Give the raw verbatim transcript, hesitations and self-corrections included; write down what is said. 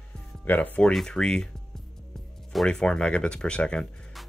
We got a forty-three, forty-four megabits per second.